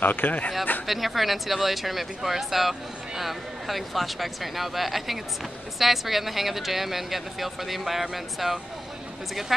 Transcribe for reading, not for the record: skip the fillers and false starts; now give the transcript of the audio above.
Okay. Yep, been here for an NCAA tournament before, so having flashbacks right now, but I think it's nice. We're getting the hang of the gym and getting the feel for the environment, so it was a good practice.